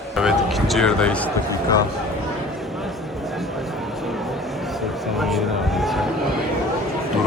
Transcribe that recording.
Evet, ikinci yarıdayız. Dakika 87 neredeyse.